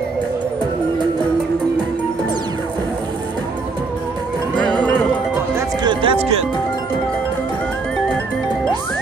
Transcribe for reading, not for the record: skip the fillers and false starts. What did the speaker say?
Oh, that's good, that's good.